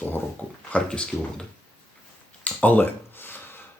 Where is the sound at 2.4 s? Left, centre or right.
Left.